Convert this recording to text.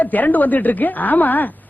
திரண்டு வந்துட்டு இருக்கு. ஆமா.